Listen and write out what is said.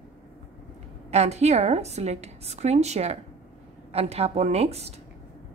And here select screen share and tap on next.